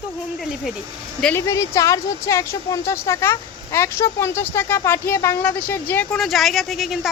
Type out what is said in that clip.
Home delivery, delivery charge হচ্ছে 150 টাকা। 150 টাকা পাঠিয়ে বাংলাদেশের যে কোনো জায়গা থেকে কিন্তু।